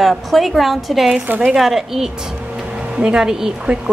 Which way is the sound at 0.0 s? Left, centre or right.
Centre.